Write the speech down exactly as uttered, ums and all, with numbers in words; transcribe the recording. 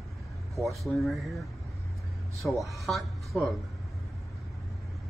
Porcelain right here. So a hot plug.